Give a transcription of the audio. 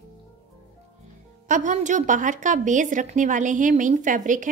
अब हम जो बाहर का बेस रखने वाले हैं, मेन फैब्रिक है।